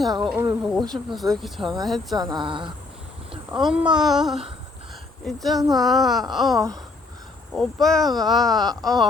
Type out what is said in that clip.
하고 어미 보고 싶어서 이렇게 전화했잖아. 엄마 있잖아. 오빠야가.